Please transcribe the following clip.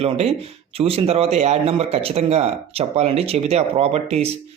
ఉంటాయి. చూసిన తర్వాత యాడ్ నెంబర్ ఖచ్చితంగా చెప్పాలండి. చెబితే ఆ ప్రాపర్టీస్.